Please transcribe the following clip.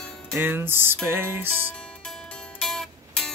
In space.